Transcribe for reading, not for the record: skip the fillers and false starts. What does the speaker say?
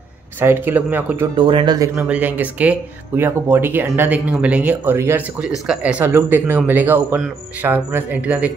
Side के look में आपको जो डोर हैंडल देखने को मिल जाएंगे इसके, वो भी आपको बॉडी के अंदर देखने को मिलेंगे। और रियर से कुछ इसका ऐसा लुक देखने को मिलेगा, ऊपर शार्पनेस एंटीना देखने।